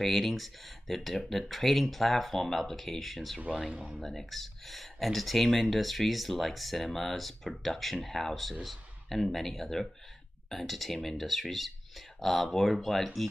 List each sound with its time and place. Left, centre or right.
0.0 s speech: centre
3.7 s speech: right
4.0 s speech: centre